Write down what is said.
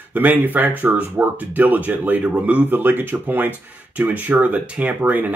The manufacturers worked diligently to remove the ligature points to ensure that tampering and